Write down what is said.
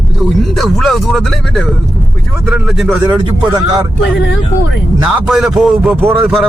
இந்த இவ்வளவு தூரத்துல 22 லட்சம் ரூபாய் செலவழிச்சு இப்பதான் கார். 40ல போறது.